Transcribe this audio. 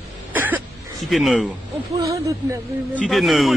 Site non yo. Site non yo.